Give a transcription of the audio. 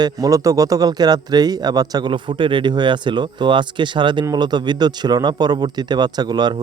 মূলত গতকালকে রাত্রেই বাচ্চাগুলো ফুটে রেডি হয়ে আছিল। তো আজকে সারাদিন মূলত বিদ্যুৎ ছিল না, পরবর্তীতে বাচ্চাগুলো আর